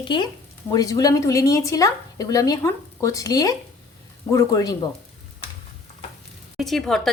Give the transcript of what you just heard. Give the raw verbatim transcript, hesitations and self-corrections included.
মরিচগুলো আমি তুলে নিয়েছিলাম, এগুলো আমি এখন কচলিয়ে গুঁড়ো করে নিব। ভর্তা।